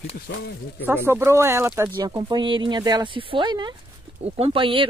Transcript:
Fica só, né? Só sobrou ela, tadinha. A companheirinha dela se foi, né? O companheiro.